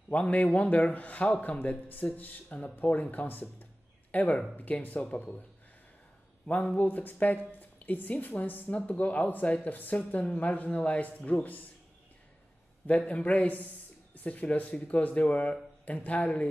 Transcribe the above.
One may wonder how come that such an appalling concept ever became so popular. One would expect its influence not to go outside of certain marginalized groups that embrace such philosophy because they were entirely